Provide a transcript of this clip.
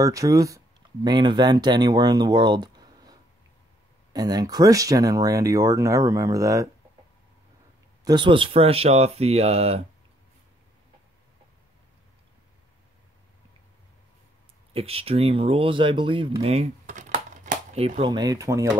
R-Truth, main event anywhere in the world. And then Christian and Randy Orton, I remember that. This was fresh off the Extreme Rules, I believe, April, May 2011.